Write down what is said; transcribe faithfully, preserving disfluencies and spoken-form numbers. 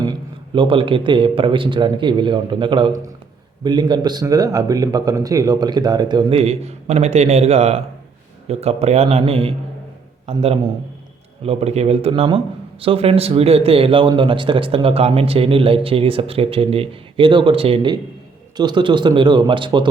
లోపలికైతే ప్రవేశించడానికి వీలుగా ఉంటుంది. అక్కడ బిల్డింగ్ కనిపిస్తుంది కదా, ఆ బిల్డింగ్ పక్క నుంచి లోపలికి దారి అయితే ఉంది. మనమైతే నేరుగా ఈ యొక్క ప్రయాణాన్ని అందరము లోపలికి వెళ్తున్నాము. So friends, video అయితే ఎలా ఉందో నచ్చితే ఖచ్చితంగా కామెంట్ చేయండి, లైక్ చేయండి, సబ్స్క్రైబ్ చేయండి, ఏదో ఒకటి చేయండి. చూస్తూ చూస్తూ మీరు మర్చిపోతూ.